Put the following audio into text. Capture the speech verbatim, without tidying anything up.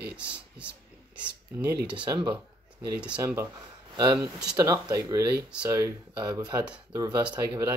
It's, it's, it's nearly December. It's nearly December. Um, just an update really. So uh, we've had the reverse takeover day.